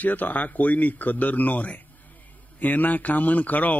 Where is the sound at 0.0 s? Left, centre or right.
Left.